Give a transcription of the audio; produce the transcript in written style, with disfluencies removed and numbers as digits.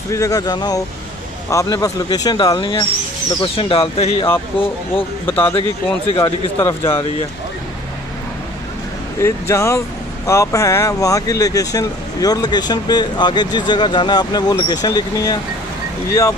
दूसरी जगह जाना हो, आपने बस लोकेशन डालनी है। लोकेशन डालते ही आपको वो बता देगी कौन सी गाड़ी किस तरफ जा रही है। जहाँ आप हैं वहाँ की location, your location पे आगे जिस जगह जाना है आपने वो लोकेशन लिखनी है। ये आप।